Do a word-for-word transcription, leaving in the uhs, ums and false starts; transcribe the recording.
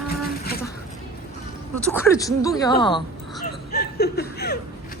가자. 너 초콜릿 중독이야.